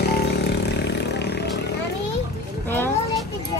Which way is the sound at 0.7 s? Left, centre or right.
Left.